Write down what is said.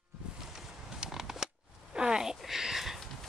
Alright.